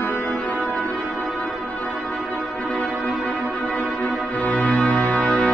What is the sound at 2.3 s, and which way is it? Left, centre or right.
Music, left.